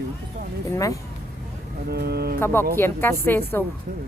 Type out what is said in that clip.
เห็นไหม เขาบอกเขียน Gasse so.